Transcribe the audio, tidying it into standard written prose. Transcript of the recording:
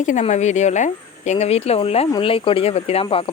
இன்றைக்கி நம்ம வீடியோவில் எங்கள் வீட்டில் உள்ள முல்லை கொடியை பற்றி தான் பார்க்க.